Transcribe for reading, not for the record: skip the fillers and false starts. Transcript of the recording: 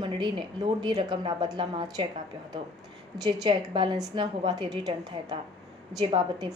મંડળીને લોનની રકમના બદલામાં ચેક આપ્યો હતો, જે ચેક બેલેન્સ ન હોવાથી રિટર્ન થયા હતા. જે બાબતની